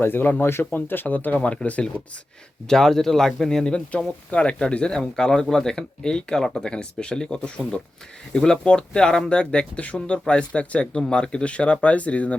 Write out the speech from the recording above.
Price. এগুলো 950 হাজার টাকা মার্কেটে সেল করতেছে। যার যেটা লাগবে নিয়ে নেবেন। চমৎকার একটা ডিজাইন এবং কালারগুলো দেখেন, এই কালারটা দেখেন স্পেশালি কত সুন্দর। এগুলো পরতে আরামদায়ক, দেখতে সুন্দর। প্রাইস থাকছে একদম মার্কেটের সেরা প্রাইস, রিজনেবল।